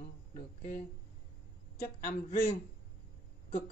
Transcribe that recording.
Được cái chất âm riêng cực.